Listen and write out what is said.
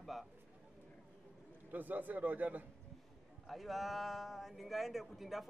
Ba. Toziva sei kuti uchada? Aiwa, ndingaende kuti ndafu.